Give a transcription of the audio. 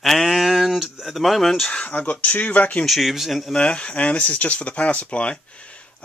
And at the moment I've got two vacuum tubes in there, and this is just for the power supply.